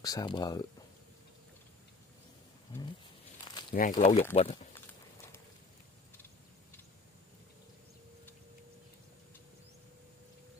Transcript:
Xa bờ ngay cái lỗ dục bên.